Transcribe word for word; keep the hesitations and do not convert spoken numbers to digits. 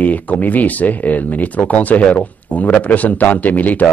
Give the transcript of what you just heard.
Y con mi vice, el ministro consejero, un representante militar.